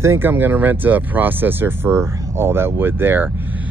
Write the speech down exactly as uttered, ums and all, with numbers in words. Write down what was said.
Think I'm gonna rent a processor for all that wood there.